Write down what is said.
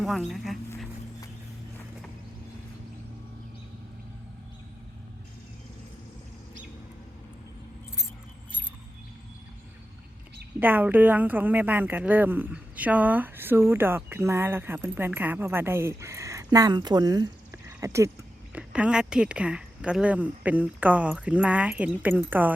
ม่วงนะคะ ดาวเรืองของแม่บ้านก็เริ่มช่อสู้ดอกขึ้นมาแล้วค่ะเพื่อนๆค่ะเพราะว่าได้ น้ำฝน อาทิตย์ ทั้งอาทิตย์ค่ะ ก็เริ่มเป็นกอขึ้นมาเห็นเป็นกอ